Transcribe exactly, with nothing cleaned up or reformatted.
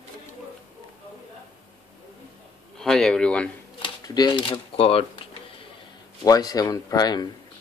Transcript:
Hi everyone, today I have got Y seven Prime.